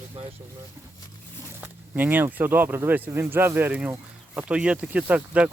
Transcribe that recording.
Знаєш, що вона. Ні, ні, все добре, дивись, він вже вирівняв. А то є такі так.